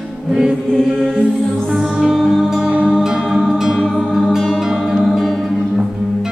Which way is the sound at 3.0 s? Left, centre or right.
Centre.